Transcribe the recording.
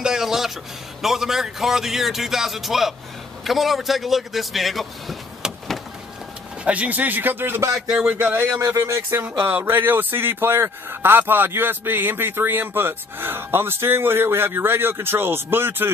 Hyundai Elantra, North American Car of the Year in 2012. Come on over and take a look at this vehicle. As you can see, as you come through the back there, we've got AM, FM, XM radio with CD player, iPod, USB, MP3 inputs. On the steering wheel here, we have your radio controls, Bluetooth.